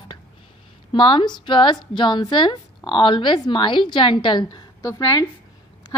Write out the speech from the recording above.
Mums trust Johnson's, always mild gentle. तो friends,